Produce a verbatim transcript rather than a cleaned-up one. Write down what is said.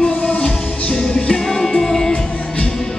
就让我。